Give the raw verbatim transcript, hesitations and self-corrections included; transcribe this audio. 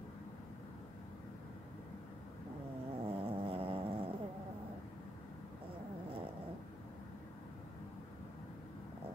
(no speech)